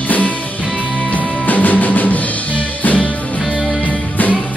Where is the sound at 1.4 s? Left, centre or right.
Left.